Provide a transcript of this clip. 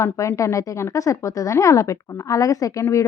1.10 అయితే కనుక సరిపోతుందని అలా పెట్టుకున్నాను. అలాగే సెకండ్ వీడియో.